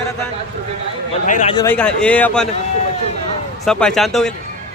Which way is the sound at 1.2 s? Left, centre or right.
Left.